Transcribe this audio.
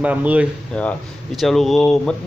30, đi treo logo mất.